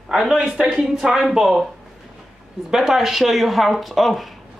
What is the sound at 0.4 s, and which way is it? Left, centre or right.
Speech, right.